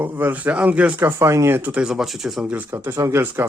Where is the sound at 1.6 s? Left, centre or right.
Right.